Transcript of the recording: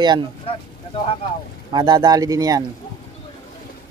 Yan. Madadali din yan.